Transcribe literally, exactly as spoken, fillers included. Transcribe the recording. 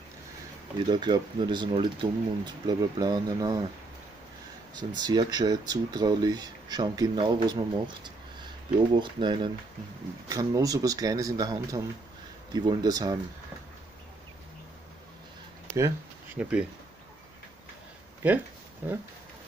Jeder glaubt nur, die sind alle dumm und bla bla bla. Nein, nein. Sind sehr gescheit, zutraulich, schauen genau, was man macht, beobachten einen, kann nur so was Kleines in der Hand haben, die wollen das haben. Gell, Schnappi? Gell? Ja?